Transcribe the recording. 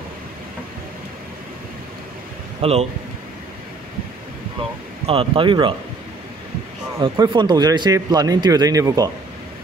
Hello. Hello. ꯇꯥꯕꯤꯕ꯭ꯔꯥ? ꯑꯩꯈꯣꯏ ꯐꯣꯟ ꯇꯧꯖꯔꯛꯏꯁꯦ ꯄ꯭ꯂꯥꯟ ꯏꯟꯇꯤꯔꯤꯌꯔꯗꯩꯅꯦꯕꯀꯣ꯫